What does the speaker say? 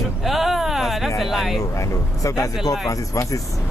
Ah, that's a lie. I know. Sometimes you call Francis. Francis.